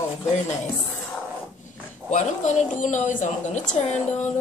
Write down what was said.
Oh, very nice. What I'm gonna do now is I'm gonna turn down the